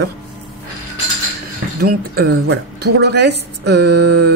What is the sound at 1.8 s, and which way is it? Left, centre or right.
A woman's voice, right.